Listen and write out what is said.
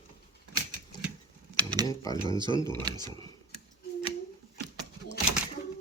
그다음에 빨간 선, 노란 선.